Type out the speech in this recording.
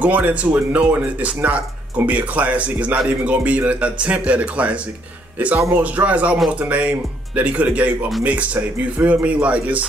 Going into it knowing it's not gonna be a classic, it's not even gonna be an attempt at a classic. It's Almost Dry is almost the name that he could have gave a mixtape. You feel me? Like, it's